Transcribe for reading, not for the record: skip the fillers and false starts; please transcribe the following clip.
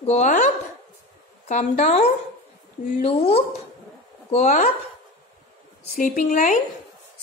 Go up, come down, loop, go up, sleeping line.